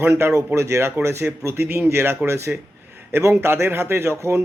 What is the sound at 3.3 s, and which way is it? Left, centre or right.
Speech, right.